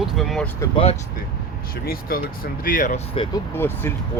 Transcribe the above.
Тут ви можете бачити, що місто Олександрія росте. Тут було сільпо.